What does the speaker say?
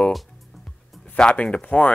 Fapping to porn.